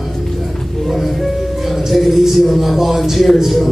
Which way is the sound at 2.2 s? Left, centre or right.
Centre.